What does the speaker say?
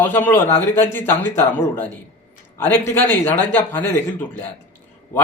पावसामुळे नागरिकांची चांगली तारांबळ उडाली. अनेक ठिकाणी झाडांच्या फांद्या देखील तुटल्या.